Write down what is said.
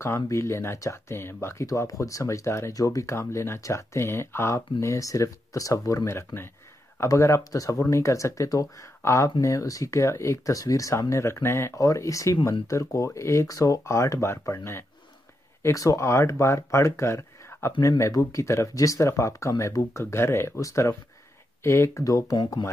काम भी लेना चाहते हैं, बाकी तो आप खुद समझदार हैं, जो भी काम लेना चाहते हैं आपने सिर्फ तसव्वुर में रखना है। अब अगर आप तसव्वुर नहीं कर सकते तो आपने उसी का एक तस्वीर सामने रखना है और इसी मंत्र को 108 बार पढ़ना है। 108 बार पढ़कर अपने महबूब की तरफ, जिस तरफ आपका महबूब का घर है उस तरफ 1-2 पोंक मार।